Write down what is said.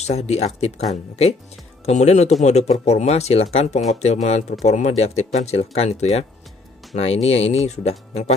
Usah diaktifkan, oke. Kemudian untuk mode performa silahkan pengoptimalan performa diaktifkan, silahkan itu ya. Nah, ini yang ini sudah. Yang